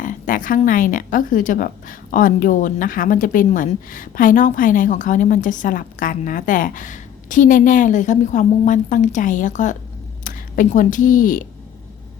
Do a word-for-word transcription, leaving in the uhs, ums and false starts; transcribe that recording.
แต่ข้างในเนี่ยก็คือจะแบบอ่อนโยนนะคะ มันจะเป็นเหมือนภายนอกภายในของเขาเนี่ยมันจะสลับกันนะ แต่ ที่แน่ ๆ เลยเขามีความมุ่งมั่นตั้งใจ แล้วก็ เป็นคนที่